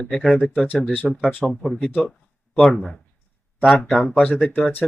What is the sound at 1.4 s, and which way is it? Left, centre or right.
Speech, centre.